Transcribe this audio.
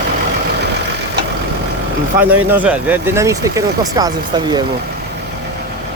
Fajną jedną rzecz, wiesz? Dynamiczny kierunkowskazy wstawiłem mu.